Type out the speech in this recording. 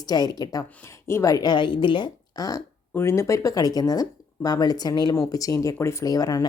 ആയിരിക്കും കേട്ടോ. ഈ ഇതിൽ ആ ഉഴുന്നുപരിപ്പ് കളിക്കുന്നത് ആ വെളിച്ചെണ്ണയിൽ മൂപ്പിച്ചതിന്റെ കൂടി ഫ്ലേവറാണ്.